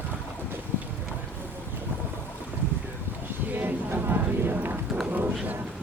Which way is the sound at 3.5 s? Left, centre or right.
Right.